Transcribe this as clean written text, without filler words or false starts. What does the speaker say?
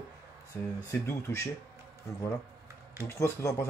C'est doux au toucher. Donc voilà. Donc dites-moi ce que vous en pensez.